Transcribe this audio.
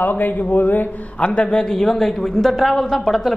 அவன் கைக்கு போகுது, அந்த பேக்கு இவன் கைக்கு போகுது. இந்த ட்ராவல் தான் படத்தில்.